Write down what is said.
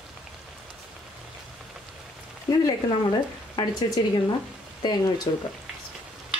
ഇനി ഇതിലേക്ക് നമ്മൾ അടിച്ചു വെച്ചിരിക്കുന്ന തേങ്ങ ഒഴിച്ചു കൊടുക്കുക.